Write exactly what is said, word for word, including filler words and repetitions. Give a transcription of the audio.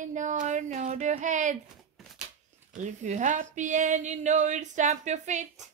Nod, nod your head. If you're happy and you know it, stamp your feet.